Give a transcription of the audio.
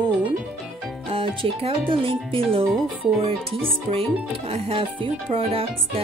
Own, check out the link below for Teespring. I have few products.